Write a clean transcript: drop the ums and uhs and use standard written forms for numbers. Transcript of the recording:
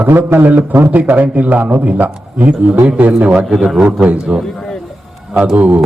ಹಗಲೊತ್ನಲ್ಲಿ ಪೂರ್ತಿ ಕರೆಂಟ್ ಇಲ್ಲ ಅನ್ನೋದು ಇಲ್ಲ. ಈ BTN ನೀವು ಹಾಕಿದ್ರೆ ರೂಟ್ ವೈಸು ಅದು.